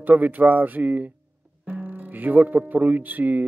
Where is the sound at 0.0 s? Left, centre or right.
Right.